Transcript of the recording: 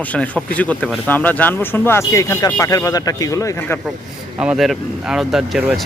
সমস্যা নেই, সব কিছু করতে পারে। তো আমরা জানবো শুনবো আজকে এখানকার পাটের বাজারটা কী হলো, এখানকার আমাদের আড়তদার যে রয়েছে।